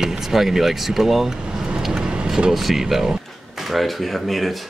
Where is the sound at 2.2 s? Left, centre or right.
Centre.